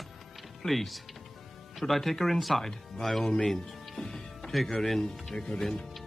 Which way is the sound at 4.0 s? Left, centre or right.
Centre.